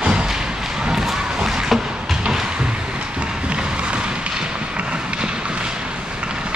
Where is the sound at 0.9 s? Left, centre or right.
Centre.